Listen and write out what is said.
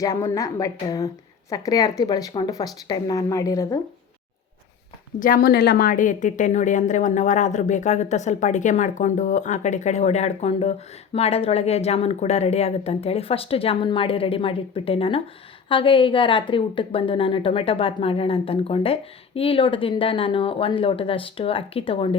ಜಾಮೂನ್ನ. But ಸಕ್ಕರೆ ಆರತಿ ಬಳಸ್ಕೊಂಡು first time ನಾನು ಮಾಡಿರೋದು. ಜಾಮೂನೆಲ್ಲ ಮಾಡಿ ಎತ್ತಿಟ್ಟೆ ನೋಡಿ. ಅಂದರೆ 1 ಅವರ್ ಆದರೂ ಬೇಕಾಗುತ್ತೆ, ಸ್ವಲ್ಪ ಅಡುಗೆ ಮಾಡಿಕೊಂಡು ಆ ಕಡೆ ಈ ಕಡೆ ಓಡಾಡಿಕೊಂಡು ಮಾಡೋದ್ರೊಳಗೆ ಜಾಮೂನ್ ಕೂಡ ರೆಡಿ ಆಗುತ್ತೆ ಅಂತೇಳಿ ಫಸ್ಟ್ ಜಾಮೂನ್ ಮಾಡಿ ರೆಡಿ ಮಾಡಿಟ್ಬಿಟ್ಟೆ ನಾನು. ಹಾಗೆ ಈಗ ರಾತ್ರಿ ಊಟಕ್ಕೆ ಬಂದು ನಾನು ಟೊಮೆಟೊ ಬಾತ್ ಮಾಡೋಣ ಅಂತ ಅಂದ್ಕೊಂಡೆ. ಈ ಲೋಟದಿಂದ ನಾನು ಒಂದು ಲೋಟದಷ್ಟು ಅಕ್ಕಿ ತೊಗೊಂಡಿದ್ದೆ.